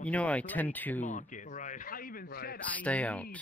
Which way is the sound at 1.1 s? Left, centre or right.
Left.